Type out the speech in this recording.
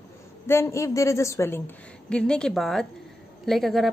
Then if there is a swelling, गिरने के बाद लाइक अगर आप